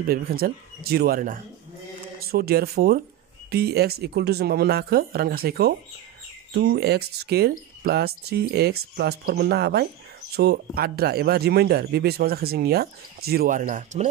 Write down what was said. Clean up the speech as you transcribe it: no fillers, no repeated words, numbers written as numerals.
बेबो cancel 0 आरोना। So therefore px equal to जों मा मोननो हाखो रानगासैखौ 2x square plus 3x plus 4 मोननो हाबाय। स' आद्रा एबा रिमाइन्डार बे बेसेबां जाखो जोंनिया 0 आरोना। माने।